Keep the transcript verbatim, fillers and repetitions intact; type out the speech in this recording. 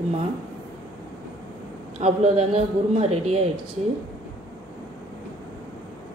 குருமா அவ்வளோதாங்க, குருமா ரெடி ஆயிடுச்சு.